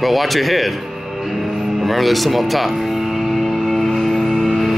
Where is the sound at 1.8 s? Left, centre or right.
Centre.